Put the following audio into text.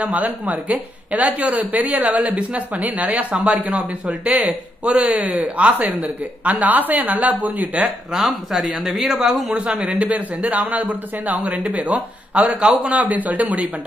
மதன்குமாருக்கு ஏதாச்சும் ஒரு பெரிய லெவல்ல பிசினஸ் பண்ணி நிறைய சம்பாதிக்கணும் அப்படின்னு சொல்லிட்டு ஒரு ஆசை இருந்திருக்கு. அந்த ஆசையை நல்லா புரிஞ்சுக்கிட்டு அந்த வீரபாகு முனுசாமி ரெண்டு பேரும் சேர்ந்து ராமநாதபுரத்தை சேர்ந்து அவங்க ரெண்டு பேரும் அவரை கவுக்கணும் அப்படின்னு சொல்லிட்டு முடிவு பண்ணிட்டாங்க.